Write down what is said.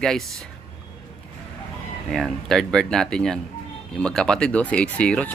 Guys. Ayan, third bird natin yan. Yung magkapatid oh, si H0.